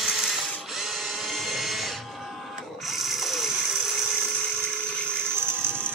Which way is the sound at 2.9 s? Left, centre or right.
Centre.